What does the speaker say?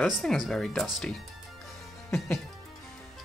This thing is very dusty.